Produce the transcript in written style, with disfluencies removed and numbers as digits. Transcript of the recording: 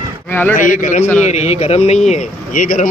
मी आलो. ये गरम नहीं है रे, ये गरम नहीं है, ये गरम.